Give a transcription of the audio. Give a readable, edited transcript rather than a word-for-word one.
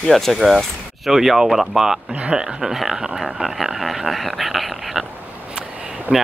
You gotta check her ass. Show y'all what I bought. Now,